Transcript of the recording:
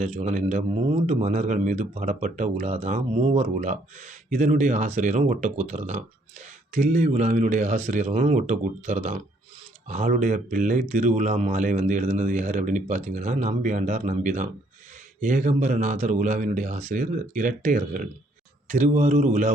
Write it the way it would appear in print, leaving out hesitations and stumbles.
சோழன் என்ற 3 மன்னர்கள் மீது பாடப்பட்ட உலா தான் மூவர் உலா. இதனுடைய ஆசிரியரும் ஒட்டக்கூத்தர் தான். தில்லை உலாவினுடைய ஆசிரியரும் ஒட்டக்கூத்தர் தான். ஆளுடைய பிள்ளை திருவுலா மாலை வந்து எழுதுனது யார் அப்படின்னு பார்த்தீங்கன்னா நம்பியாண்டார் நம்பி தான். ஏகம்பரநாதர் உலாவினுடைய ஆசிரியர் இரட்டையர்கள். திருவாரூர் உலா.